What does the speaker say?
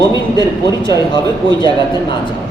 মুমিনদের পরিচয় হবে ওই জায়গাতে না যাওয়া।